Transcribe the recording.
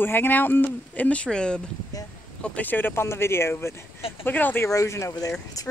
Hanging out in the shrub. Yeah. Hope they showed up on the video, but look at all the erosion over there. It's